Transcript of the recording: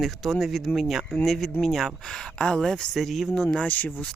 Ніхто не відміняв, але все рівно наші вуста.